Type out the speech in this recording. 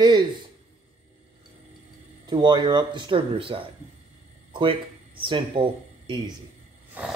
Is to wire up distributor side. Quick, simple, easy.